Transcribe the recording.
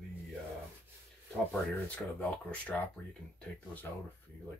The top part here, it's got a Velcro strap where you can take those out if you like.